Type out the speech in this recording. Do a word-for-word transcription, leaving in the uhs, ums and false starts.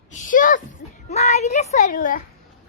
Şu mavili sarılı.